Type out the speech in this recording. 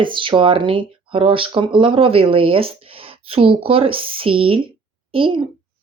Чорний горошком, лавровий лист, цукор, сіль і